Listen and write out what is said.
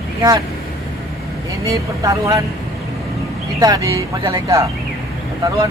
Ingat, ini pertaruhan kita di Majalengka. Pertaruhan.